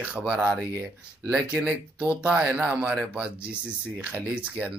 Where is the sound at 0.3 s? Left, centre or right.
Right.